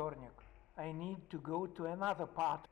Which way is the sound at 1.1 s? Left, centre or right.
Left.